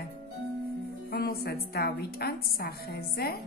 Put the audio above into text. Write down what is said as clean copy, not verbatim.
რომელსაც დავიტანთ სახეზე.